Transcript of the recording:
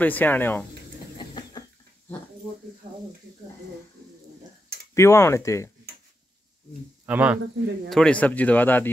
सियाने हो। पीवा होने ते। अम्मा थोड़ी सब्जी दवा दादी।